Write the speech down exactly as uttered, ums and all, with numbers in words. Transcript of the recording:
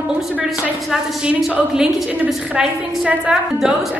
Om de beurt de setjes laten zien. Ik zal ook linkjes in de beschrijving zetten. De doos en